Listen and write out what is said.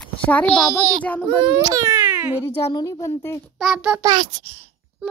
सारे बाबा के जानू बन गए, मेरी जानू नहीं बनते। बाबा पास।